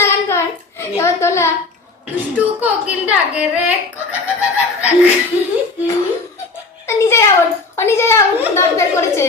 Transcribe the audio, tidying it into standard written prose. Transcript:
গান কর এবার তোলা। দুষ্টু কোকিল ডাকে রে। নিজে আউট, ও নিজে আউট, দাঁত বের করেছে।